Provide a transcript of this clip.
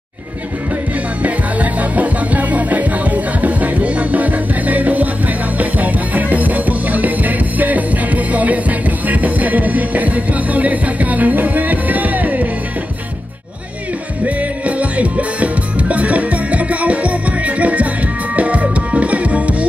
ไอ้นี่มันเพลงอะไรบางคนฟังแล้วก็ไม่เข้าใจไม่รู้มันมาจากไหนไม่รู้ว่าใครทำไมต่อมาบางคนก็เรียกเล็กเก้บางคนก็เรียกสกาแต่โดนที่แกที่ข้าก็เรียกสกาหรือเรเก้ ไอ้มันเพลงอะไร บางคนฟังแล้วเขาก็ไม่เข้าใจ ไม่รู้